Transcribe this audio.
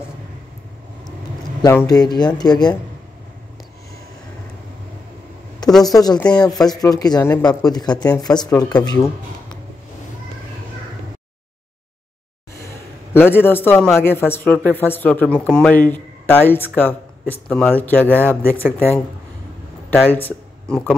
Lounge area दिया गया। तो दोस्तों चलते हैं फर्स्ट फ्लोर की जानिब, आपको दिखाते हैं फर्स्ट फ्लोर का व्यू। लो जी दोस्तों, हम आगे फर्स्ट फ्लोर पे। फर्स्ट फ्लोर पे मुकम्मल टाइल्स का इस्तेमाल किया गया है। आप देख सकते हैं टाइल्स मुकम्मल।